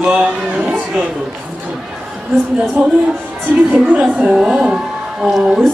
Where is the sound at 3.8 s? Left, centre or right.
Centre.